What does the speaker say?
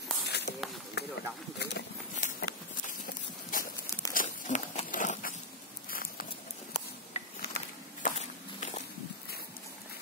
Cái đồ đóng.